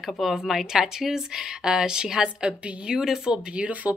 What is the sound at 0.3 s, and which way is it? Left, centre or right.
Speech, centre.